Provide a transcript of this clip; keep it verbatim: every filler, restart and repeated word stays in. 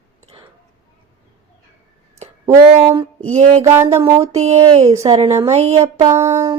ஓம் ஏகாந்தமூர்த்தியே சரணமையப்பா.